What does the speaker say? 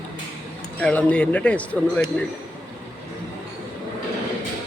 ഇളനീരിന്റെ taste ഒന്നും വരുന്നില്ല.